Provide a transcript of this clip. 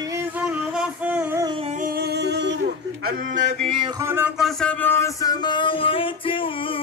الغفور الذي خلق 7 سماوات.